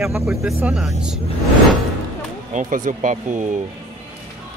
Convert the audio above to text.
É uma coisa impressionante. Vamos fazer o papo.